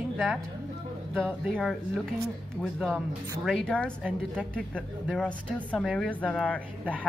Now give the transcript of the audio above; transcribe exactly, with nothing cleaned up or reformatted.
That the, they are looking with um, radars and detecting that there are still some areas that are that.